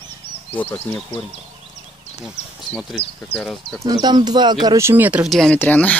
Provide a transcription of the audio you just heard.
Вот от нее корень. Вот, смотри, какая раз. Ну там 2, короче, метра в диаметре она.